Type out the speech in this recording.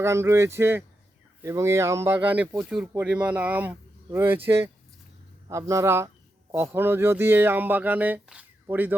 বাগান রয়েছে এবং এই আম বাগানে প্রচুর পরিমাণ আম রয়েছে। আপনারা কখনো যদি এই আম বাগানে।